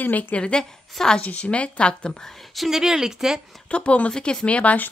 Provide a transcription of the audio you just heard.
İlmekleri de sağ şişime taktım. Şimdi birlikte topuğumuzu kesmeye başlıyoruz.